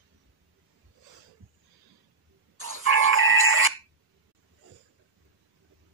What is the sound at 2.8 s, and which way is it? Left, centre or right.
Music, right.